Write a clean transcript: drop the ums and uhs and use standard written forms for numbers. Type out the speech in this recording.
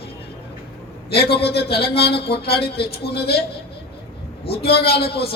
లేకపోతే తెలంగాణ కొట్లాడి తెచ్చుకున్నదే ఉద్యోగాల కోసం.